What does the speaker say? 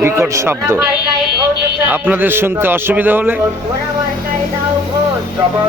বিকট শব্দ। আপনাদের শুনতে অসুবিধা হলে।